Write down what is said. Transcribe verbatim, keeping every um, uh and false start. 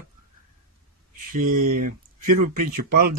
Și firul principal.